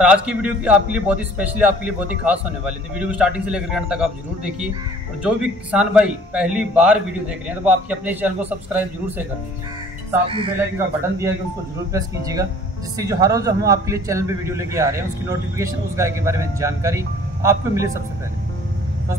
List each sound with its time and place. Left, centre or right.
0.0 s a man's voice: centre
5.2 s a man's voice: centre
10.2 s speech: right
11.9 s a man's voice: centre